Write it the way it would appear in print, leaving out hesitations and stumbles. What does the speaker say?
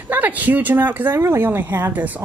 Not a huge amount because I really only have this